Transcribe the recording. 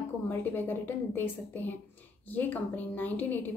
आपको multibagger return दे सकते हैं। ये कंपनी 1981।